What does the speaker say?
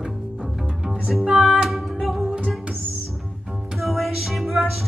As if I didn't notice the way she brushed.